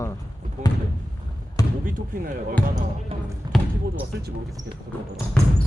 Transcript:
보는데 오비토핀을 얼마나 그 톰 티보도가 쓸지 모르겠어. 계속 그러더라고.